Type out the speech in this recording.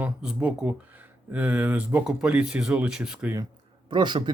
З боку поліції Золочівської. Прошу.